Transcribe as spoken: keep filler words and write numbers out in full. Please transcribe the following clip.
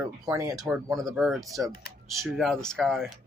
Pointing it toward one of the birds to shoot it out of the sky.